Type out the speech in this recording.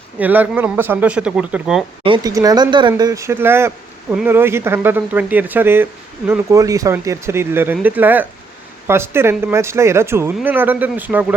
எல்லாருக்குமே ரொம்ப சந்தோஷத்தை கொடுத்துருக்கோம். நேற்றுக்கு நடந்த ரெண்டு விஷயத்தில் ஒன்று ரோஹித் 120 அடிச்சார், இன்னொன்று கோலி 70 அடிச்சார். இதில் ரெண்டுத்தில் ஃபஸ்ட்டு ரெண்டு மேட்ச்சில் ஏதாச்சும் ஒன்று நடந்துருந்துச்சுன்னா கூட.